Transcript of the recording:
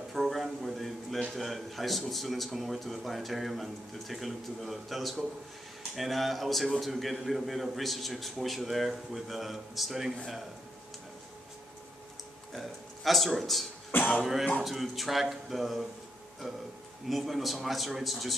Program where they let high school students come over to the planetarium and to take a look to the telescope. And I was able to get a little bit of research exposure there with studying asteroids. We were able to track the movement of some asteroids just